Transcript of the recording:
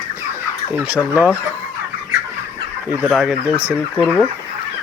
ইনশাল্লাহ ঈদের আগের দিন সেল করব।